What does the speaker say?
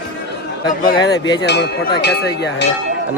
લગભગ હે ને 2-4 મણ ફોટા ખેંચાઈ ગયા છે. અને.